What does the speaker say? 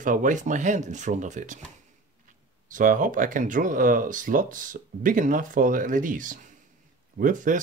If I wave my hand in front of it. So I hope I can drill a slot big enough for the LEDs. With this